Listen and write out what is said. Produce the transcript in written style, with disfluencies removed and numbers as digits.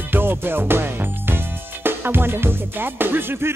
Doorbell rang. I wonder who could that be? Reaching Peter.